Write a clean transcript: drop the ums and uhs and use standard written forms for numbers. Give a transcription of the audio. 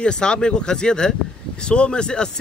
ये सांप में एक खासियत है, 100 में से 80।